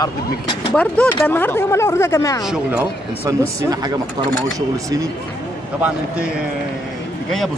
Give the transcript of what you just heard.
عرض ب 100 جنيه. برضو ده النهارده يوم العروض يا جماعة. الشغل اهو، إنسان من الصيني، حاجة محترمه اهو، شغل صيني. طبعا انت جاية.